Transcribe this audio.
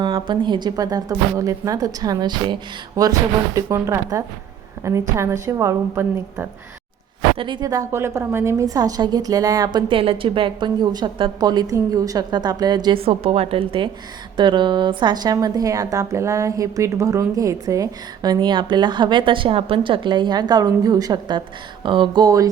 आपण हे जे पदार्थ बनवलेत ना, तर छान असे वर्षभर टिकून राहतात आणि छान असे वाळून पण निघतात. तर इथे दाखवल्याप्रमाणे मी साशा घेतलेला आहे. आपण तेलाची बॅग पण घेऊ शकतात, पॉलिथिन घेऊ शकतात, आपल्याला जे सोपं वाटेल ते. तर साशामध्ये आता आपल्याला हे पीठ भरून घ्यायचं आहे आणि आपल्याला हव्या तशा आपण चकल्या ह्या गाळून घेऊ शकतात, गोल.